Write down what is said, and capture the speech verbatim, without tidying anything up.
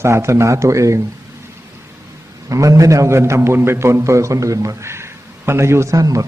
ศาสนาตัวเอง มันไม่ได้เอาเงินทำบุญไปปนเปื้อคนอื่นหมด มันอายุสั้นหมด